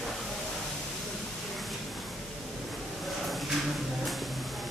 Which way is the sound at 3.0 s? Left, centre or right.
Centre.